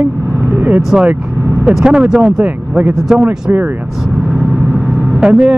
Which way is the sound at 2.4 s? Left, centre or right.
Right.